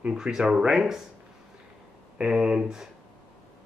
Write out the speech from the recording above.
Increase our ranks, and